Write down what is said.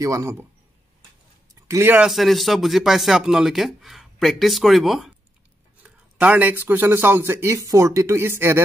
1 হ'ব। ক্লিয়াৰ আছে নিশ্চয়, বুজি পাইছে আপোনালোকে, প্ৰেক্টিচ কৰিব। তাৰ নেক্সট কুৱেশ্যনটো চাওক যে if 42 is added.